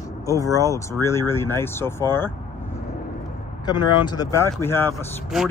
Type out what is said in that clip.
Overall, looks really, really nice so far. Coming around to the back, we have a sporty